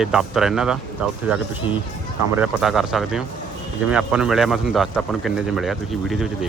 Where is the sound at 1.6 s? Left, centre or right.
Centre.